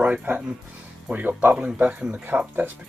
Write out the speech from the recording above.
Spray pattern, or you've got bubbling back in the cup, that's